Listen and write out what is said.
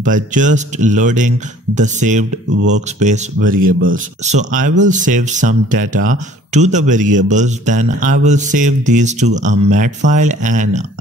By just loading the saved workspace variables. So I will save some data to the variables, then I will save these to a mat file and